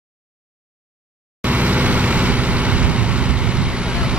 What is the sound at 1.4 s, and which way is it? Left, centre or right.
Vehicle, right.